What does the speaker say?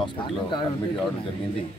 హాస్పిటల్లో అడ్మిట్ కావడం జరిగింది.